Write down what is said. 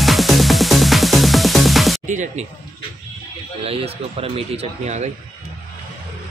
मीठी चटनी गाइस, इसके ऊपर मीठी चटनी आ गई।